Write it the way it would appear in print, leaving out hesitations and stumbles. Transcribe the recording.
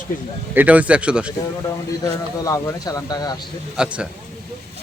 এটা হচ্ছে 110 কেজি। মোটামুটি ধরেন তো লাভ হয়নি, চালান টাকা আসছে। আচ্ছা।